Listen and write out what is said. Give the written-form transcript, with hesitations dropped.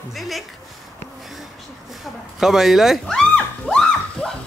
Lelijk. Ga maar, Eli.